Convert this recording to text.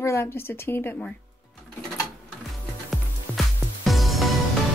Overlap just a teeny bit more.